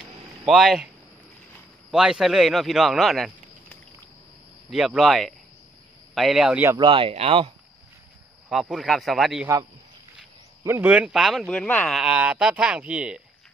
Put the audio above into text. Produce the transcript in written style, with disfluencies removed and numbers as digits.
ปล่อย ปล่อยซะเลยเนาะพี่น้องเนาะนั่น เรียบร้อย ไปแล้วเรียบร้อย เอา ขอบคุณครับ สวัสดีครับ มันบืน ปลามันบืนมาตาทางพี่